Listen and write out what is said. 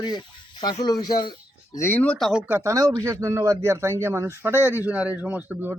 Circle officer যেইনও তাহক তানেও বিশেষ ধন্যবাদ দিয়ার, তাই যে মানুষ ফাটাইয়া দিছুন আর এই সমস্ত বিপদ।